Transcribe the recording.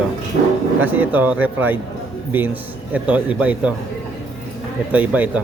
Kasi ito, refried beans. Ito, iba ito. Ito, iba ito.